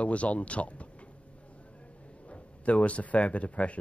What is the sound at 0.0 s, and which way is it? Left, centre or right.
Speech, left.